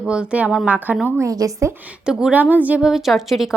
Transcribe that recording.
বলতে আমার মাখানো হয়ে গেছে। তো গুঁড়া মাছ যেভাবে চচ্চড়ি।